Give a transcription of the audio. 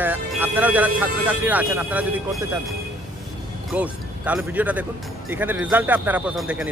আপনারাও যারা ছাত্রছাত্রীরা আছেন, আপনারা যদি করতে চান কোর্স, তাহলে ভিডিওটা দেখুন। এখানে রেজাল্টটা আপনারা প্রথম দেখে নিন।